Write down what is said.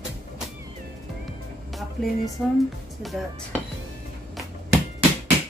I'll clean this one so that.